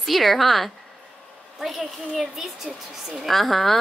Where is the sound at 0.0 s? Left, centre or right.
Centre.